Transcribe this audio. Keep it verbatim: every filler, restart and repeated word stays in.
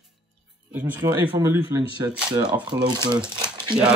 Is misschien wel een van mijn lievelingssets uh, afgelopen Ja.